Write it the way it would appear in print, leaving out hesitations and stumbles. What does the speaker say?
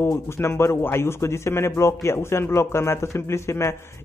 उस नंबर वो आयुष को जिसे मैंने ब्लॉक किया उसे अनब्लॉक करना है, तो सिंपली से मैं